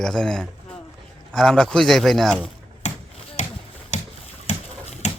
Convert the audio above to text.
তাই না? আর আমরা খুঁজে পাই না আল।